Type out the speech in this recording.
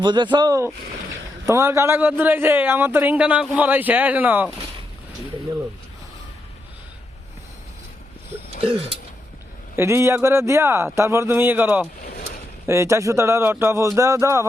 বুঝেছো? তোমার কাটা কত দূর হয়েছে? আমার তো রিংটা না পড়াই শেষ না। এটি ইয়া করে দিয়া তারপর তুমি ইয়ে করো, এই 400 টাকা রডটা ফোজ দাও দাও।